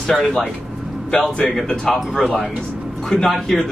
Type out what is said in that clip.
Started like belting at the top of her lungs. Could not hear the